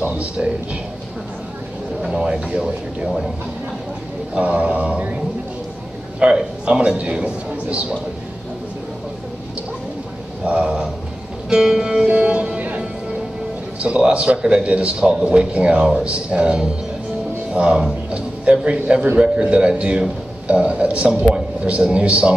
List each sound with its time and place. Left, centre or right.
2.1 s a man's voice: right
4.4 s a man's voice: right
10.4 s a man's voice: right
11.4 s music: centre
12.1 s music: right
13.7 s a man's voice: right
15.8 s music: centre
16.1 s a man's voice: right